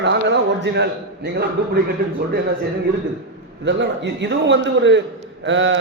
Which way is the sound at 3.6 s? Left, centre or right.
Right.